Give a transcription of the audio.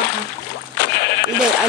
Hindi.